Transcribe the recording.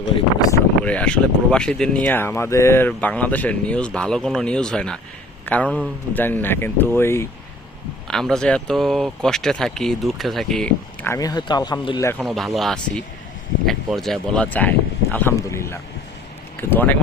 করি, পরিশ্রম করে। আসলে প্রবাসীদের নিয়ে আমাদের বাংলাদেশের নিউজ ভালো কোনো নিউজ হয় না, কারণ জানি না, কিন্তু ওই আমরা যে এত কষ্টে থাকি, দুঃখে থাকি, আমি হয়তো আলহামদুলিল্লাহ এখনো ভালো আছি এক পর্যায়ে বলা যায় আলহামদুলিল্লাহ, কিন্তু অনেক।